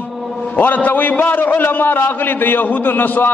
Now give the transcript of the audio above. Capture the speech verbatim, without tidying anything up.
ورته وی بار علما راغلي د يهودو نصارو.